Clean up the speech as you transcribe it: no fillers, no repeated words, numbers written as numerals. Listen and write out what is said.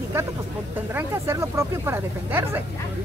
Sindicato, pues tendrán que hacer lo propio para defenderse.